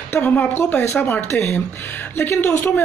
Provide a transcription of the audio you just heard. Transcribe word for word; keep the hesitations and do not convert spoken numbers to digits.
तब हम आपको पैसा बांटते हैं। लेकिन दोस्तों मैं।